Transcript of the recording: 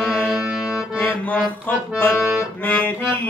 اے محبت میری۔